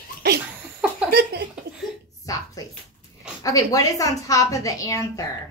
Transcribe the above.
Stop, please. Okay, what is on top of the anther?